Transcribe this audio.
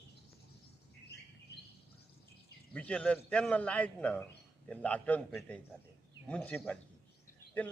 बिचेले तेन्ना लायट ना, ते लाटन पेटयताले मुन्सिपाल्टी. ते.